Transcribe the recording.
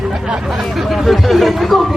ใจเย็นไว้ก่อน